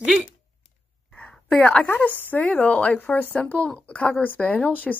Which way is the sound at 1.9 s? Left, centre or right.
Left.